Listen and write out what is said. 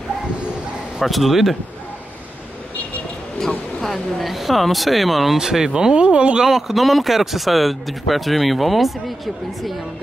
Quarto do líder? Tá ocupado, né? Ah, não sei, mano, não sei. Vamos alugar uma... Não, mas não quero que você saia de perto de mim. Vamos... Você sabia que eu pensei em alugar?